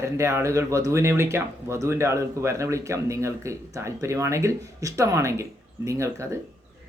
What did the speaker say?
വരന്റെ ആളുകൾ വധുവിനെ വിളിക്കാം, വധുവിന്റെ ആളുകൾക്ക് വരനെ വിളിക്കാം. നിങ്ങൾക്ക് താല്പര്യമാണെങ്കിൽ, ഇഷ്ടമാണെങ്കിൽ നിങ്ങൾക്കത്.